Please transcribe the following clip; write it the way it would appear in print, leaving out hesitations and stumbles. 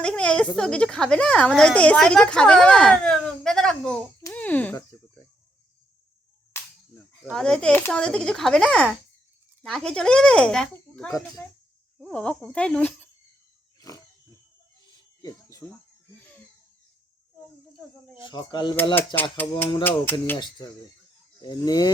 এখানে এসছো, কিছু খাবে না? আমাদের বাড়িতে এসছো, কিছু খাবে না? বেঁধে রাখবো। লুকাচ্ছে কোথায়? না, আমাদের বাড়িতে এসছো, আমাদের বাড়িতে কিছু খাবে না? না খেয়ে চলে যাবে? দেখো কোথায় লুকাচ্ছে। ও বাবা, কোথায় লু কি আছে, কিছু না? সকালবেলা চা খাবো আমরা, ওকে নিয়ে আসতে হবে এনে।